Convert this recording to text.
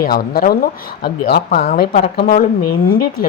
അന്നേരം ഒന്നും ആ പാവയെ പറക്കുമ്പോൾ അവൾ മിണ്ടിയിട്ടില്ല.